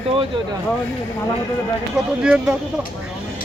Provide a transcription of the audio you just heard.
কত নিয়েন না।